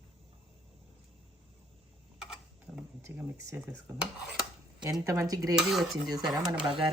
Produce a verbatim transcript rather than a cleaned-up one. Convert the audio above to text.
మంచిగా మిక్స్ చేసేసుకుందాం. ఎంత మంచి గ్రేవీ వచ్చింది చూసారా మన బగారా.